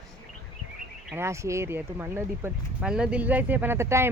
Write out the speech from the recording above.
आणि अशी एरिया तुम्हाला नदी पण, मला नदीला जायचंय पण आता टाइम.